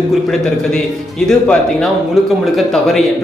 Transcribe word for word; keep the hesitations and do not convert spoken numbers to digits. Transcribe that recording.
குறிப்பிடத்தக்கது. இது பார்த்தீங்கன்னா முழுக்க முழுக்க தவறு என்று.